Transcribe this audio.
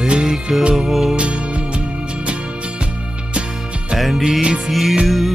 Make a home. And if you